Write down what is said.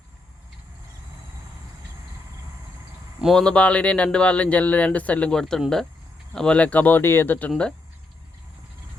3 പാളിയുടെയും 2 പാളിയുടെയും ജനൽ 2 സൈഡിലും കൊടുത്തിട്ടുണ്ട്. അതുപോലെ കബോർഡ് ചെയ്തിട്ടുണ്ട്.